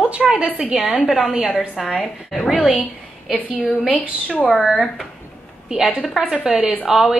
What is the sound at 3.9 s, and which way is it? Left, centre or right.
Speech, left.